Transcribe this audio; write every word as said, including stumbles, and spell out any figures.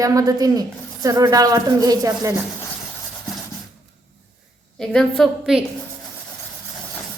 मदतीने सर्व डाळ वाटून घ्यायची आपल्याला, एकदम सोपी.